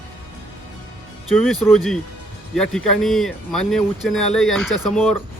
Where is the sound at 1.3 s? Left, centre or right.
Centre.